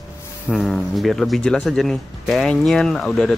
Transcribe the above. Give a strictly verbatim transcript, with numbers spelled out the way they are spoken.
Hmm, biar lebih jelas aja nih. Canyon udah ada.